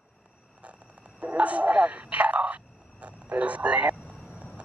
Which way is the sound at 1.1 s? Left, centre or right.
Right.